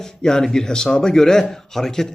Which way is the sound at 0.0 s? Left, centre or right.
Centre.